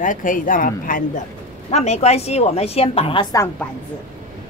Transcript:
来可以让它攀的。那没关系，我们先把它上板子。